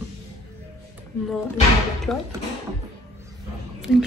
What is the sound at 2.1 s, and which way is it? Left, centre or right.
Speech, centre.